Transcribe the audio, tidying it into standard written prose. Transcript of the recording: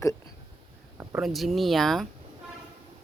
அப்புறம் ஜின்னியா.